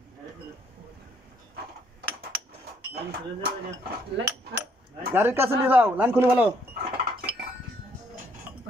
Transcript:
গাড়ির কাছে নিয়ে যাও, লাইন খুলে ভালো।